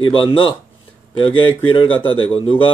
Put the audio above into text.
이번 너 벽에 귀를 갖다 대고 누가